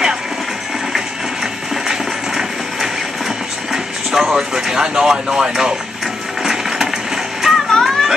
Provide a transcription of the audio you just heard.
Start horsebacking. I know, I know, I know. Come on!